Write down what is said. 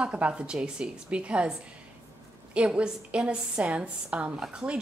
Talk about the Jaycees, because it was, in a sense, a collegiate.